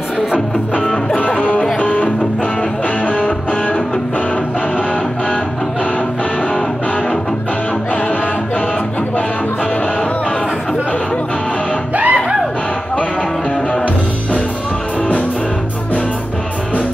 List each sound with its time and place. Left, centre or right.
1.4 s music: left
3.1 s music: left
11.9 s music: right